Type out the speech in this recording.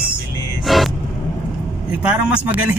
Bilis. Eh, parang mas magaling.